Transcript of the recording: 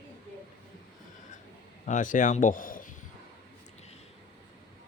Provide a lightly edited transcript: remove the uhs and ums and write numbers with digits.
આ છે આંબો.